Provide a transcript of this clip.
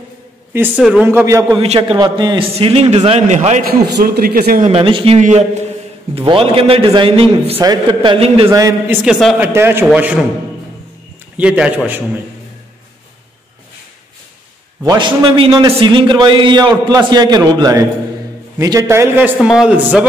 इस रूम का भी आपको व्यू चेक करवाते हैं। सीलिंग डिज़ाइन निहायत ही खूबसूरत तरीके से उन्होंने मैनेज की हुई है। वॉल के अंदर डिजाइनिंग, साइड पे पैलिंग डिज़ाइन, इसके साथ अटैच वॉशरूम, ये अटैच वॉशरूम है। वॉशरूम में भी इन्होंने सीलिंग करवाई हुई है और प्लस यह कि रोब लाए। नीचे टाइल का इस्तेमाल।